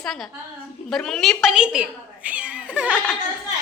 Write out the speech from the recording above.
सांगा बरं, मग मी पण येते.